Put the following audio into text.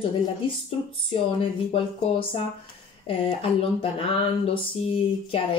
Della distruzione di qualcosa, allontanandosi,